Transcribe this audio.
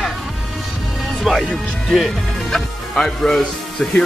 It's my huge dick. All right, bros, so here